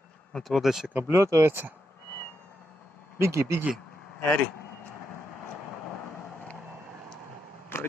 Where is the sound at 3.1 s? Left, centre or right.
Right.